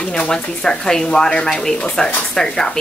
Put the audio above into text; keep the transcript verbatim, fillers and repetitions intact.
You know, once we start cutting water, my weight will start, start dropping.